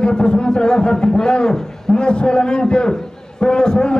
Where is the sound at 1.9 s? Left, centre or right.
Left.